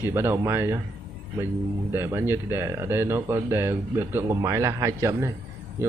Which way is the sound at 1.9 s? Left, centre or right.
Centre.